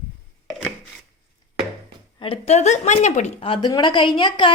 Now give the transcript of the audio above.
അടുത്തത് മഞ്ഞപ്പൊടി. അതും കൂടെ കഴിഞ്ഞാൽ.